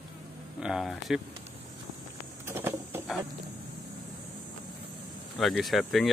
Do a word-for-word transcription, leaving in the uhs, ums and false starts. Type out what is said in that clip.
Nah, sip. Lagi setting.